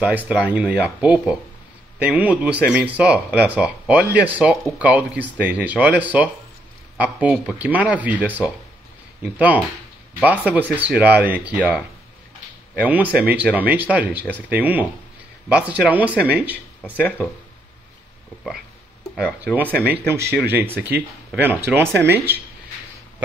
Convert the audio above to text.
Tá extraindo aí a polpa, ó. Tem uma ou duas sementes só, olha só. Olha só o caldo que isso tem, gente. Olha só a polpa, que maravilha só. Então, basta vocês tirarem aqui a... É uma semente geralmente, tá, gente? Essa aqui tem uma, ó. Basta tirar uma semente, tá certo? Opa. Aí, ó, tirou uma semente, tem um cheiro, gente, isso aqui. Tá vendo? Ó? Tirou uma semente.